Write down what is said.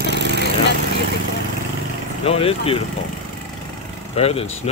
Yeah. That's beautiful. No, it is beautiful. Better than snow.